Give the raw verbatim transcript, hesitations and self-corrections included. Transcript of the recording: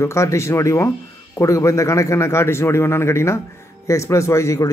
Cartesian வடிவம் கொடுக்க. இந்த கணக்கு என்ன கார்டீசியன் வடிவம் என்னன்னு கேட்டிங்கன்னா, x plus y equal.